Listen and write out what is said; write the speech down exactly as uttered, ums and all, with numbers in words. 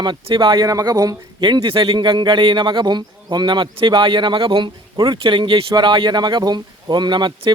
நமச்சிவாய நமகவும். எண் திசைலிங்கங்களே நமகவும். ஓம் நமச்சிவாய நமகவும். குளிர்ச்சிலிங்கேஸ்வராய நமகவும். ஓம் நமச்சிவாய.